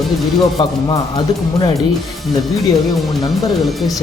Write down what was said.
வந்து விரிவாக பார்க்கணுமா? அதுக்கு முன்னாடி இந்த வீடியோவை உங்கள் நண்பர்களுக்கு.